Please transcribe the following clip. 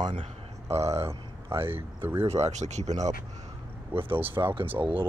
The rears are actually keeping up with those Falkens a little.